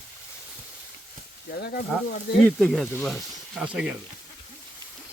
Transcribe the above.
त्याचा काय फोटो काढते? इथं घ्यायचं, बस असं घ्यायचं.